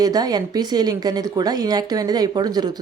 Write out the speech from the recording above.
లేదా NPCI link అనేది కూడా ఇన్యాక్టివ్ అనేది అయిపోవడం జరుగుతుంది.